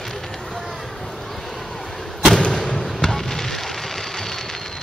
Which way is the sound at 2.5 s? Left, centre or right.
Centre.